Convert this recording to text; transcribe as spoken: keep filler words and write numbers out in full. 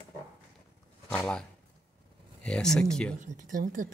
Olha lá. É essa aqui, ó. Hum, Nossa, aqui tem muita.